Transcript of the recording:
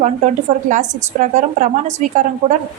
124 class 6 ప్రకారం ప్రమాణ స్వీకారం కూడా.